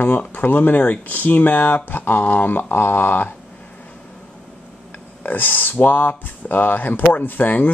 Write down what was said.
Preliminary keymap, swap, important things.